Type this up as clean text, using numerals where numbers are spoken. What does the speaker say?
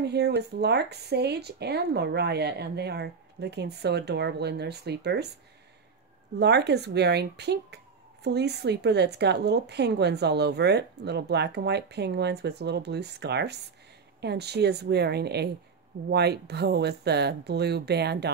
I'm here with Lark, Sage, and Mariyah, and they are looking so adorable in their sleepers. Lark is wearing pink fleece sleeper that's got little penguins all over it, little black and white penguins with little blue scarves. And she is wearing a white bow with a blue band